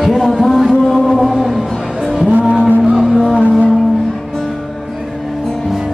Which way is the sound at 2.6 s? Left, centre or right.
Centre.